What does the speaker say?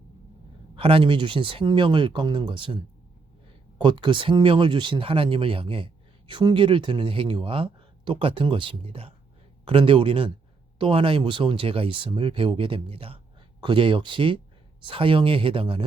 하나님이 주신 생명을 꺾는 것은 곧 그 생명을 주신 하나님을 향해 흉기를 드는 행위와 똑같은 것입니다. 그런데 우리는 또 하나의 무서운 죄가 있음을 배우게 됩니다. 그 죄 역시 사형에 해당하는